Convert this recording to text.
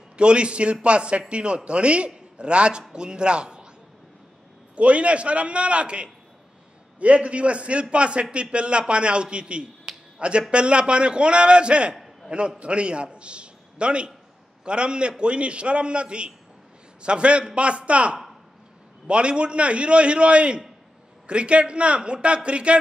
કે ઓલી શિલ્પા શેટ્ટીનો ધણી રાજ કુંદ્રા હોય. કોઈને શરમ ના રાખે. એક દિવસ શિલ્પા શેટ્ટી પહેલા પાને આવતી હતી, આજે પહેલા પાને કોણ આવે છે? એનો ધણી આવે છે. ધણી. કરમને કોઈની શરમ નથી. સફેદ બાસ્તા, બોલિવૂડના હીરો હિરોઈન, ક્રિકેટના મોટા ક્રિકેટ.